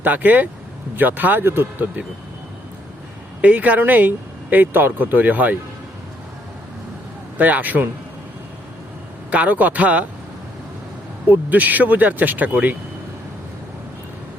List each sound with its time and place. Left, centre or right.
0.0 s speech: right
3.4 s speech: right
7.3 s speech: right
9.3 s speech: right
11.3 s speech: right